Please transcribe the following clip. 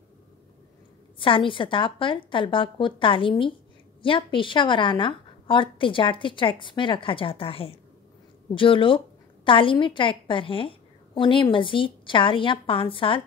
सानवी सतह पर तलबा को तालीमी या पेशा वराना और तिजारती ट्रैक्स में रखा जाता है। जो लोग तालीमी ट्रैक पर हैं, उन्हें मज़ीद 4 या 5 साल।